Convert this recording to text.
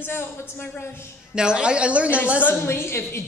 Out. What's my rush? Now, I learned that lesson. Suddenly, if